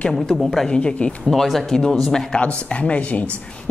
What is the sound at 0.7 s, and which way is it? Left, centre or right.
Speech, left.